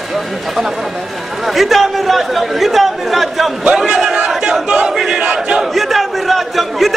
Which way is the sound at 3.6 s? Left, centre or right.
Centre.